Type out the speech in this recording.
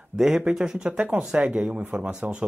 De repente a gente até consegue aí uma informação sobre.